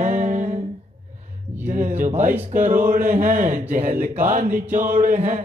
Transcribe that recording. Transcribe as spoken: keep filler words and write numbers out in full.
ये जो बाईस करोड़ हैं जहल का निचोड़ है।